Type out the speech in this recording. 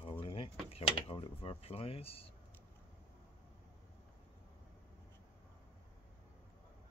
Hole in it. Can we hold it with our pliers?